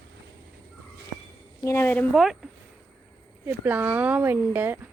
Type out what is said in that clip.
ഇങ്ങനെ വരുമ്പോൾ ഒരു പ്ലാവുണ്ട്.